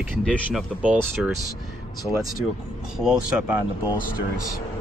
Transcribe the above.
Condition of the bolsters. So let's do a close-up on the bolsters.